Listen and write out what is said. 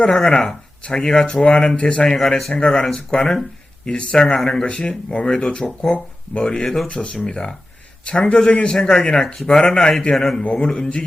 하거나 자기가 좋아하는 대상에 관해 생각하는 습관을 일상화하는 것이 몸에도 좋고 머리에도 좋습니다. 창조적인 생각이나 기발한 아이디어는 몸을 움직이기